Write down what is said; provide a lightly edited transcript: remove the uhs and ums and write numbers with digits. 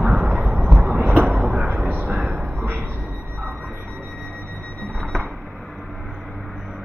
Pokračuje smer Košice a Prešov.